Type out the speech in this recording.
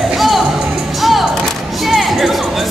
Oh, yeah.